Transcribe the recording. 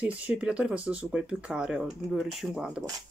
Sì, strisce depilatori forse sono quelle più care, 2,50 euro, boh.